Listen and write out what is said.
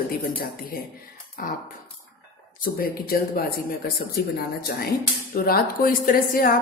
जल्दी बन जाती है। आप सुबह की जल्दबाजी में अगर सब्जी बनाना चाहें तो रात को इस तरह से आप।